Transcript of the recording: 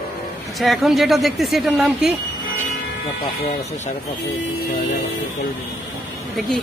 আচ্ছা, এখন যেটা দেখতেছি এটার নাম কি? 5000 আছে, 5500, 6000 আছে, কোয়ালিটি। এটা কি?